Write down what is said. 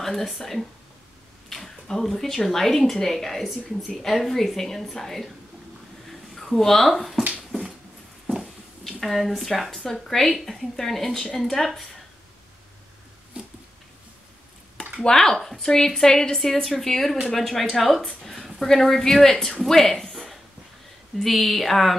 On this side. Oh, look at your lighting today, guys. You can see everything inside. Cool. And the straps look great. I think they're an inch in depth. Wow. So are you excited to see this reviewed with a bunch of my totes? We're going to review it with the